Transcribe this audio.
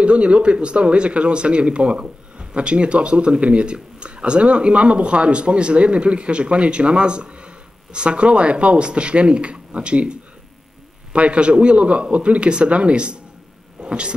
I donijeli opet mu stavili leđa, kaže, on se nije ni pomakao. Znači nije to apsolutno ni primijetio. A za imama Buhariju spominje se da jedne prilike, kaže, klanjajući namaz, sa krova je pao stršljenik, znači, pa je, kaže, ujelo ga otprilike 17, znači.